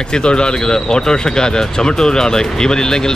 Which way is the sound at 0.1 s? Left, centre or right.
Left.